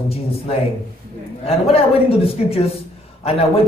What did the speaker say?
In Jesus' name. Amen. And when I went into the scriptures and I went